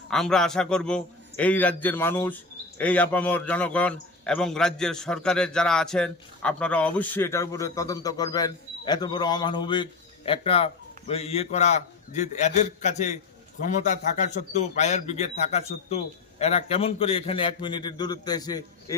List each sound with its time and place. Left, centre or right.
0.1 s a man's voice: centre